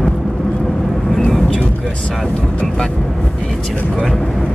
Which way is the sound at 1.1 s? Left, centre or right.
Centre.